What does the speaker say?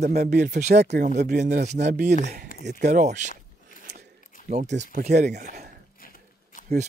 Det med bilförsäkring om det brinner en sån här bil i ett garage. Långtidsparkeringar.